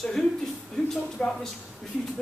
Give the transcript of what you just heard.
So who talked about this refutability?